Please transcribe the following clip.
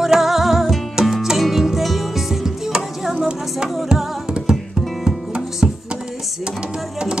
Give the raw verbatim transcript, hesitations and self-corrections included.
Y en mi interior sentí una llama abrasadora, como si fuese una realidad.